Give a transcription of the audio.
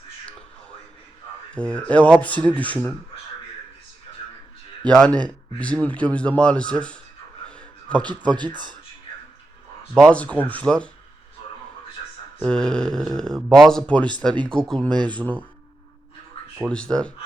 Ev hapsini düşünün. Yani bizim ülkemizde maalesef vakit vakit bazı komşular, bazı polisler, ilkokul mezunu polisler.